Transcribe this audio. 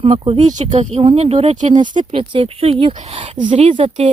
Маковійчиках, і вони, до речі, не сипляться, якщо їх зрізати.